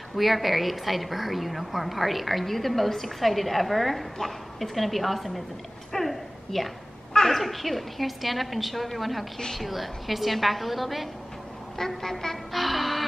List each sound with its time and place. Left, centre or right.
0.1 s a woman's voice: centre
5.9 s a sound: centre
7.2 s a woman's voice: centre
12.0 s music: centre
12.5 s music: centre